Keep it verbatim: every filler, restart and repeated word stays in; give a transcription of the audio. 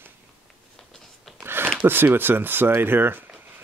Let's see what's inside here.